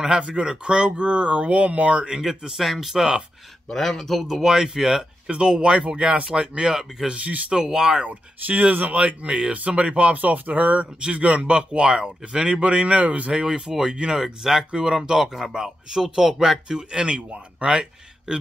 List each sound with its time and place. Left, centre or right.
0.2 s speech: right
2.2 s speech: centre
3.7 s speech: centre
4.3 s speech: centre
5.3 s speech: right
7.1 s speech: right
7.5 s speech: centre
8.0 s speech: right
13.3 s speech: centre